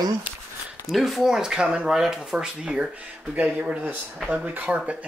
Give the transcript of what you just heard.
New flooring's coming right after the first of the year. We've got to get rid of this ugly carpet.